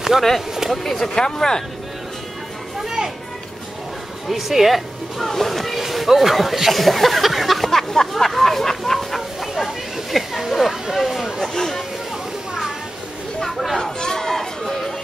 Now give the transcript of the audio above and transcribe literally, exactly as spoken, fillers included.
You on it? Look, it's a camera. You see it? Oh!